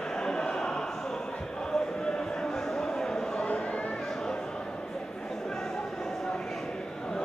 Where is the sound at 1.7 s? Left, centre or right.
Centre.